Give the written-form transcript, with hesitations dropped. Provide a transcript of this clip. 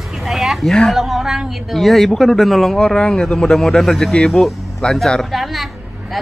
Kita ya, nolong orang gitu. Iya, Ibu kan udah nolong orang gitu. Mudah-mudahan rezeki Ibu lancar. Mudah-mudahan lah.